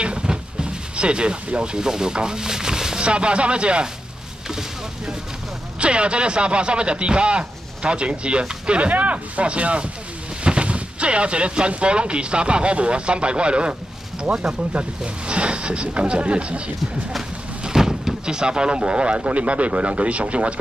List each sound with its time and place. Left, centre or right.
0.0 s a sound: right
3.1 s speech: right
4.5 s boat: centre
5.8 s speech: right
17.6 s speech: centre; by 20.5 s right